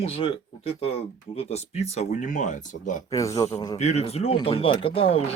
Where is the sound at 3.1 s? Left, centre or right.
Centre.